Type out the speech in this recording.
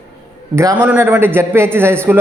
గ్రామంలో ఉన్నటువంటి ZPHS high స్కూల్లో.